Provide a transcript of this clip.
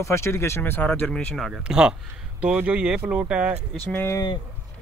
First irrigation में सारा germination आ गया। हाँ। तो जो ये प्लॉट है इसमें।